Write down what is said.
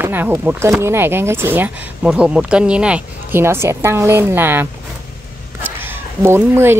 Là hộp 1 cân như này các anh các chị nhé. Một hộp 1 cân như này thì nó sẽ tăng lên là 45.